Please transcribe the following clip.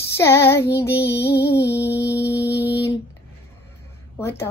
الشاهدين.